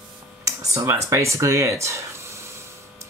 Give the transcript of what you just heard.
So that's basically it.